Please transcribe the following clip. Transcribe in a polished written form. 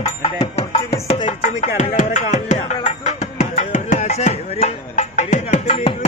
കുറച്ച് വിസ്തരിച്ച് നിൽക്കുക, അല്ലെങ്കിൽ അവരെ കാണില്ല. ഒരു ലേശം ഒരു 2 മീറ്റർ.